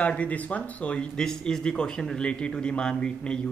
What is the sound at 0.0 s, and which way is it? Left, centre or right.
Speech, left.